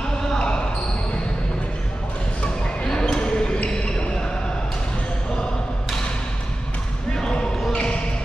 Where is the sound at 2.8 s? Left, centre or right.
Centre.